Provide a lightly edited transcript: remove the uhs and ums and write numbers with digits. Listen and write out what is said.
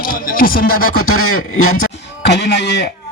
किसनदादा कथोरे यांचा खाली नाहीये.